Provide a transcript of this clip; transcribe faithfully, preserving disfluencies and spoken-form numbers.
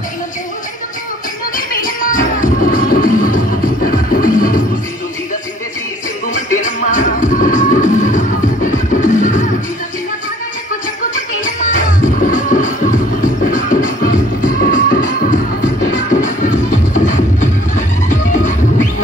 సింధు మీద సిందేసి సింగుమంటేనమ్మా.